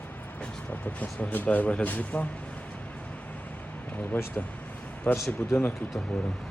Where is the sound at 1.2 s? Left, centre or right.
Left.